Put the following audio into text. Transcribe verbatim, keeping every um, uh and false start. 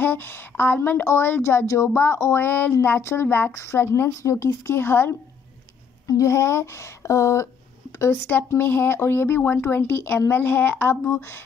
है almond oil, jojoba oil, natural wax fragrance, जो कि इसके हर जो है स्टेप में है और ये भी one twenty M L है। अब।